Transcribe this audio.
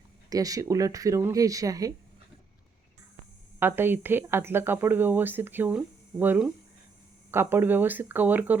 ती अशी उलट फिरवून घ्यायची आहे. आता इथे आतलं कापड व्यवस्थित घेऊन वरून कापड व्यवस्थित कवर करून.